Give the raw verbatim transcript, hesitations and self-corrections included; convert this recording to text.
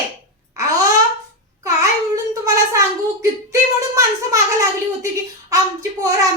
अहो, काय म्हणून तुम्हाला सांगू, किती म्हणून माणसं मागं लागली होती की आमची पोर.